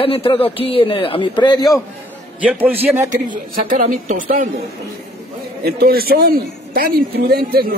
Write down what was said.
Han entrado aquí a mi predio y el policía me ha querido sacar a mí tostando. Entonces son tan imprudentes.